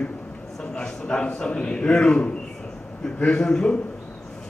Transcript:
7 ఈ పేషెంట్లు.